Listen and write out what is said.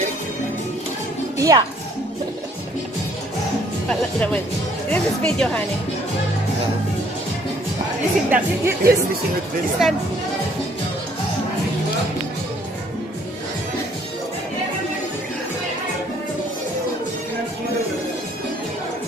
Yeah. This is video, honey. You sit down. You stand.